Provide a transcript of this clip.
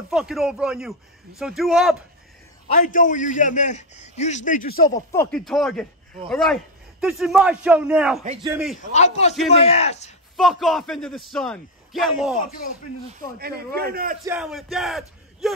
Fucking over on you. So Duhop, I ain't done with you yet, man. You just made yourself a fucking target. All right? This is my show now. Hey, Jimmy. I busted my ass. Fuck off into the sun. Get lost. Fucking off into the sun. And if you're not down with that, you're